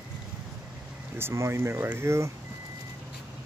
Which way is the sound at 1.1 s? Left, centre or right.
Right.